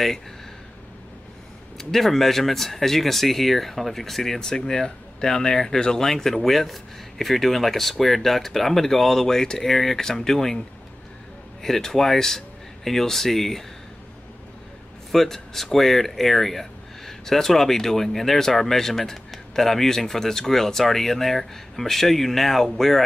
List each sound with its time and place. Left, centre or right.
1.8 s speech: centre
4.4 s speech: centre
11.6 s speech: centre
15.0 s speech: centre